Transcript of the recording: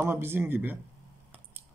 Ama bizim gibi.